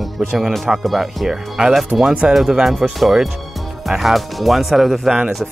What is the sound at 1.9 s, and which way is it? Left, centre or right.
Speech, right.